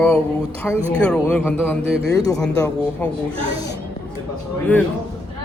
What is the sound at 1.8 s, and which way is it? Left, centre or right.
Speech, right.